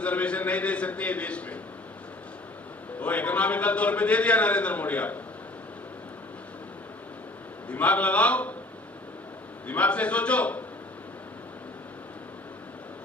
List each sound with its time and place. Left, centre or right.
0.0 s a man's voice: centre
3.0 s a man's voice: centre
7.7 s a man's voice: centre
9.6 s a man's voice: centre